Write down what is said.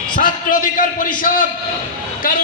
ছাত্র অধিকার পরিষদ।